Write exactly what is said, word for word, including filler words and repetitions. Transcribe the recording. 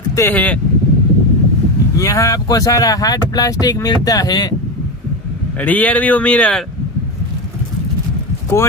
सकते हैं। यहाँ आपको सारा हार्ड प्लास्टिक मिलता है। Rear view mirror.